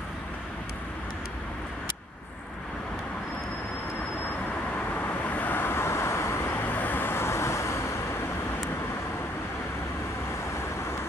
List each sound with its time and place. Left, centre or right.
4.7 s vehicle: left
6.5 s vehicle: left